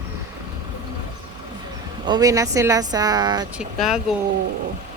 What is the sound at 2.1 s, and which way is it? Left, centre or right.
A woman's voice, centre.